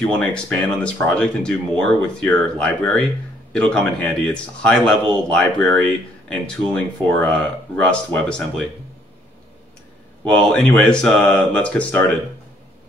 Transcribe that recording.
You want to expand on this project and do more with your library, it'll come in handy. It's high-level library and tooling for Rust WebAssembly. Well, anyways, let's get started.